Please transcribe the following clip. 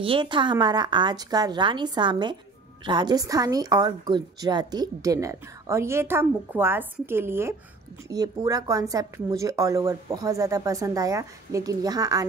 ये था हमारा आज का रानी सा में राजस्थानी और गुजराती डिनर, और ये था मुखवास के लिए। ये पूरा कॉन्सेप्ट मुझे ऑल ओवर बहुत ज़्यादा पसंद आया, लेकिन यहाँ आने।